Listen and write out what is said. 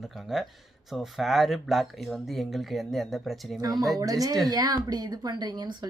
இருக்காங்க. So fair black இது வந்து எங்களுக்கு எந்த பிரச்சனையுமே இல்லை. உடனே ஏன் அப்படி இது பண்றீங்கன்னு சொல்லி.